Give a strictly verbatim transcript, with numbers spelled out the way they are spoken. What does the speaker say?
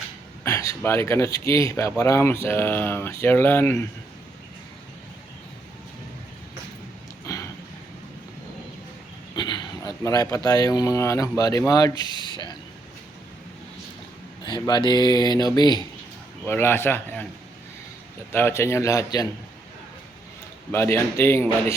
Sa Bali Kanutski, Papa Ram, sa Sherlan. At marami pa tayong mga ano, Body March. Ayan. Body Nobi, Walasa, ayan. Sa tawad sa inyo lahat yan. Body Anting, Body.